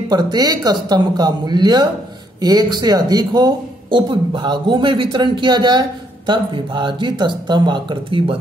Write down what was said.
प्रत्येक स्तंभ का मूल्य एक से अधिक हो, उपविभागों में वितरण किया जाए, तब विभाजित स्तंभ आकृति।